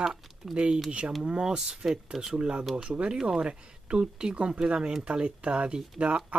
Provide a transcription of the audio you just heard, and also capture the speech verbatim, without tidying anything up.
Dei, diciamo, MOSFET sul lato superiore, tutti completamente alettati da